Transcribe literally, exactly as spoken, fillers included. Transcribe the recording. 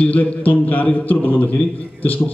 चिजलाई तन्काएर यत्रो बनाउँदाखेरि त्यसको।